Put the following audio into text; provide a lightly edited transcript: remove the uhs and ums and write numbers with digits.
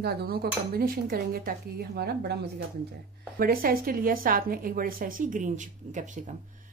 दोनों का कॉम्बिनेशन करेंगे ताकि ये हमारा बड़ा मज़े का बन जाए। बड़े साइज़ के लिए साथ में एक बड़े साइज़ की ग्रीन कैप्सिकम।